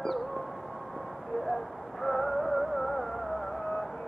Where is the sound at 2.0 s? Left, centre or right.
Centre.